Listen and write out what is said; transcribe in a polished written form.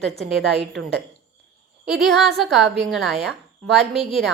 എഴുത്തച്ഛന്റേതായിട്ടുണ്ട്. ഇതിഹാസ കാവ്യങ്ങളായ വാൽമീകി.